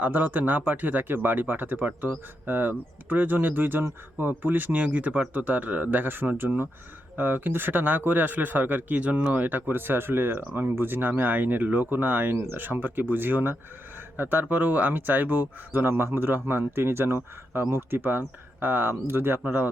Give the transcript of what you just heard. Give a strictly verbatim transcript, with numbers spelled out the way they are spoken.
আদালতে না পাঠিয়ে তাকে বাড়ি পাঠাতে পারতো, প্রয়োজনে দুইজন পুলিশ নিয়োগ দিতে পারতো তার দেখাশোনার জন্য। কিন্তু সেটা না করে আসলে সরকার কী জন্য এটা করেছে আসলে আমি বুঝি না। আমি আইনের লোকও না, আইন সম্পর্কে বুঝিও না। তারপরেও আমি চাইবো জনাব মাহমুদুর রহমান তিনি যেন মুক্তি পান। যদি আপনারা।